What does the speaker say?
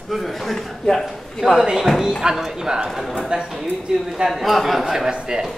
いや、ちょうどね、今私の YouTube チャンネルを収録してまして。